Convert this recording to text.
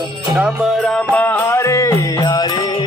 Rama Rama, Hare Hare.